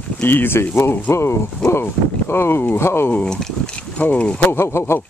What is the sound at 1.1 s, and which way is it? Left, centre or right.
Speech, left.